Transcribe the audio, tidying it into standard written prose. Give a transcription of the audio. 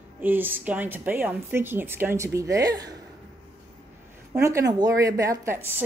is going to be. I'm thinking it's going to be there. We're not going to worry about that.